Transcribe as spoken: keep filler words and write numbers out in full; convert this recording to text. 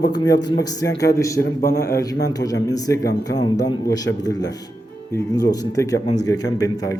Bakım yaptırmak isteyen kardeşlerim bana Ercüment Hocam Instagram kanalından ulaşabilirler. Bilginiz olsun. Tek yapmanız gereken beni takip.